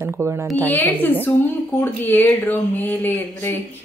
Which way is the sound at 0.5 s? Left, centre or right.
Left.